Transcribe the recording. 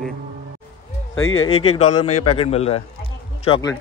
सही है, $1-1 में ये पैकेट मिल रहा है चॉकलेट।